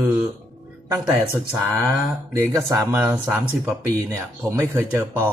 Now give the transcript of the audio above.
ตั้งแต่ศึกษาเหรียญกษามา30 กว่าปีเนี่ยผมไม่เคยเจอปลอม